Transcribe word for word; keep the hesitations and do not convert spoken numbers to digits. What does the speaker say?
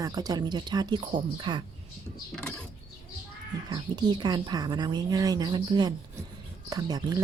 ก็จะมีรสชาติที่ขมค่ะ นี่ค่ะ วิธีการผ่ามะนาวง่ายๆนะเพื่อนๆทำแบบนี้